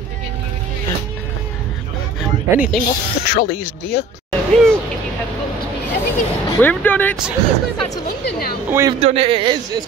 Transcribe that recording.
Anything off the trolleys, dear? Woo. We've done it! It's going back to London now. We've done it, it is. It's